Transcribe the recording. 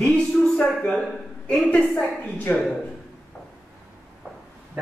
These two circles intersect each other.